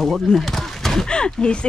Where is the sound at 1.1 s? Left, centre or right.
Left.